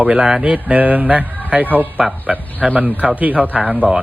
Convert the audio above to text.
เวลานิดนึงนะ ให้เขาปรับแบบให้มันเข้าที่เข้าทางก่อน